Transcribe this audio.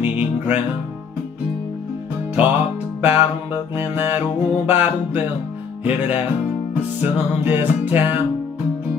Crown. Talked about unbuckling that old Bible belt, headed out to some desert town.